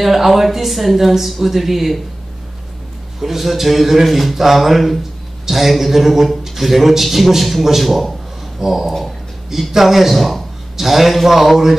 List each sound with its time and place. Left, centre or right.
0.0 s a man's voice: centre
3.2 s a man's voice: centre
9.5 s a man's voice: centre